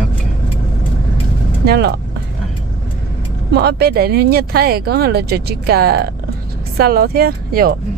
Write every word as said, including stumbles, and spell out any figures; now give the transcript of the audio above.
Nhớ lọ. Mà ở bên đấy như thấy có là chỉ cả sao lo thế rồi.